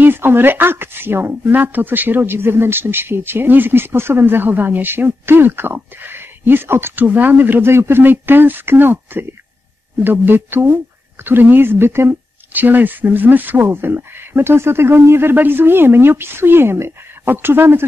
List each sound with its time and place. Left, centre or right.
0.0 s speech: right